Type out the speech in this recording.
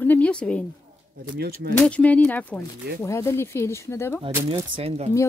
قلنا 170. هذا 180. 180 عفوا. وهذا اللي فيه اللي شفنا دابا هذا 190 درهم.